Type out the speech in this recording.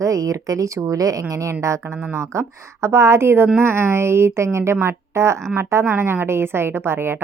ഈർക്കലി ചൂല് എങ്ങനെ ഉണ്ടാക്കണമെന്ന് നോക്കാം. അപ്പോൾ ആദ്യം ഇതൊന്ന് ഈ തെങ്ങിന്റെ മട്ട എന്നാണ് ഞങ്ങളുടെ ഈ സൈഡ് പറയുക കേട്ടോ.